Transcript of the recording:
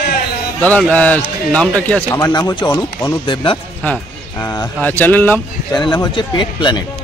দাদা, নামটা কি আছে? আমার নাম হচ্ছে অনুপ দেবনাথ। হ্যাঁ, আর চ্যানেল নাম? চ্যানেল নাম হচ্ছে পেট প্ল্যানেট।